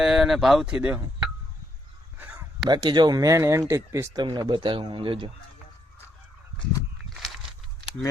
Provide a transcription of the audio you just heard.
એને ભાવથી દેવું. બાકી જો main antique piece તમને બતાવું, જોજો.